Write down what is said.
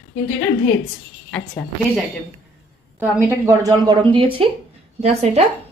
কিন্তু এটা ভেজ। আচ্ছা, ভেজ আইটেম। তো আমি এটাকে জল গরম দিয়েছি, জাস্ট এটা।